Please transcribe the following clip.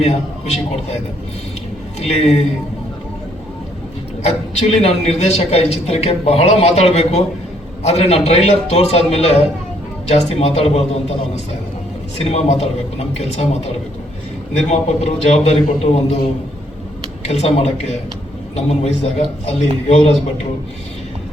ಖುಷಿ ಕೊಡ್ತಾ ಇದೆ. ಇಲ್ಲಿ ಆ್ಯಕ್ಚುಲಿ ನಾನು ನಿರ್ದೇಶಕ ಈ ಚಿತ್ರಕ್ಕೆ ಬಹಳ ಮಾತಾಡಬೇಕು, ಆದರೆ ನಾನು ಟ್ರೈಲರ್ ತೋರ್ಸಾದ್ಮೇಲೆ ಜಾಸ್ತಿ ಮಾತಾಡಬಾರ್ದು ಅಂತ ನಾನು ಅನ್ನಿಸ್ತಾ ಇದೆ. ಸಿನಿಮಾ ಮಾತಾಡಬೇಕು, ನಮ್ಮ ಕೆಲಸ ಮಾತಾಡಬೇಕು. ನಿರ್ಮಾಪಕರು ಜವಾಬ್ದಾರಿ ಕೊಟ್ಟು ಒಂದು ಕೆಲಸ ಮಾಡೋಕ್ಕೆ ನಮ್ಮನ್ನು ವಹಿಸಿದಾಗ ಅಲ್ಲಿ ಯೋಗರಾಜ್ ಭಟ್ರು.